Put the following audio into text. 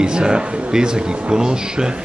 Pesa chi conosce.